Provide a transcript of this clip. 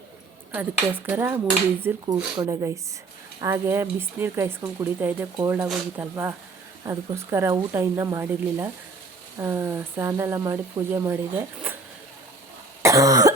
ಅದಕ್ಕೋಸ್ಕರ 3 whistle ಕೂಗಿಸ್ಕೊಂಡೆ guys. ಹಾಗೆ ಬಿಸಿನೀರು ಕಾಯಿಸ್ಕೊಂಡು ಕುಡಿತಾಯಿದ್ದೆ, ಕೋಲ್ಡ್ ಆಗೋಗಿತ್ತಲ್ವಾ, ಅದಕ್ಕೋಸ್ಕರ ಊಟ ಇನ್ನೂ ಮಾಡಿರಲಿಲ್ಲ. ಸ್ನಾನ ಎಲ್ಲ ಮಾಡಿ ಪೂಜೆ ಮಾಡಿದೆ.